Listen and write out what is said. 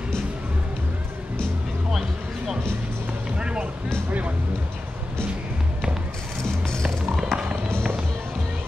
Points. Let's go. 31. 31.